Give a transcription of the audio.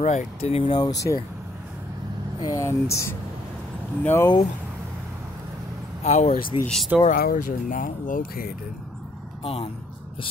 Right, didn't even know it was here. And no hours. The store hours are not located on the